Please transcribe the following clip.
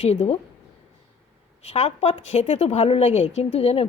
দেবো। শাক পাত খেতে তো ভালো লাগে, কিন্তু যেন।